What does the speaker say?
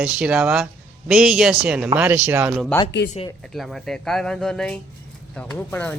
શિરાવા બેસી ગયા છે અને મારે શિરાવાનું બાકી છે, એટલા માટે કાંઈ વાંધો નહીં. તો હું પણ.